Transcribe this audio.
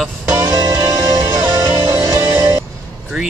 Greed.